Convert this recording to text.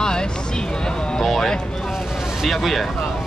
个、四个、五个，你要几个？